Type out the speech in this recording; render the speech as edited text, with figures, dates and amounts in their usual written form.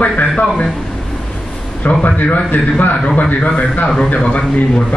ไม่แตะต้องเนี่ย2475 2489 2ฉบับมันมีหมวด